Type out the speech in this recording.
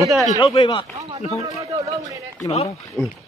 လုပ်ပေးပါ။ ဒီမှာ။